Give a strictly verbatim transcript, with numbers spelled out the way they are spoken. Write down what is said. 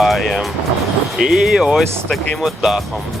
І ось таким от дахом.